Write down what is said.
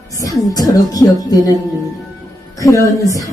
상처로 기억되는 그런.